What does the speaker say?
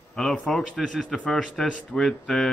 Hello folks, this is the first test with the